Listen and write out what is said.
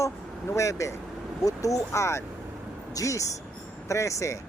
9, Butuan, Gis, 13.